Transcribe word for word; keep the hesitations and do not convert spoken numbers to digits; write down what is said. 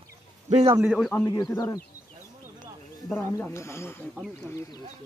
বেশ, আপনি আপনি কি একটু ধরেন, দাঁড়ান, আমি আমি আমি আমি।